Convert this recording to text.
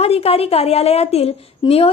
जिल्हाधिकारी कार्यालयातील.